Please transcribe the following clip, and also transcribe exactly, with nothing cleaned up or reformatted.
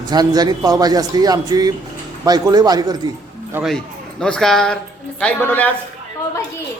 झणझणीत पावभाजी असते. आमची बायको लय भारी करती. हो काही. नमस्कार, काय बनवले आज? पावभाजी.